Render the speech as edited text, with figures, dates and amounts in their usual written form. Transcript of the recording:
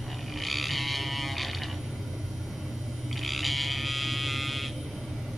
(no speech)